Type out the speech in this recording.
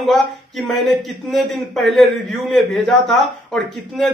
कि मैंने कितने दिन पहले रिव्यू में भेजा था और कितने।